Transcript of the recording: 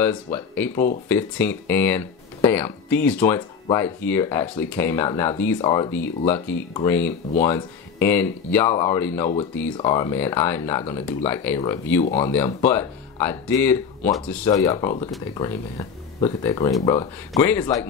Was what, April 15th, and bam, these joints right here actually came out. Now these are the Lucky Green ones, and y'all already know what these are, man. I'm not gonna do like a review on them, but I did want to show y'all, bro, look at that green, man. Look at that green, bro. Green is like